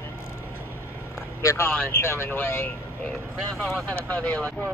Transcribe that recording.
You're calling Sherman Way. Verify what kind of car you're looking.